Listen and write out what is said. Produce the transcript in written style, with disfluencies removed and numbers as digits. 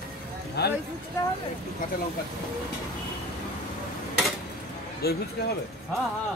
দই ফুচকা হবে? একটু কাঁচা লঙ্কা। দই ফুচকা হবে? হ্যাঁ হ্যাঁ।